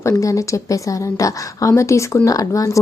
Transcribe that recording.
Open గానే చెప్పేశారంట. ఆమె తీసుకున్న అడ్వాన్స్.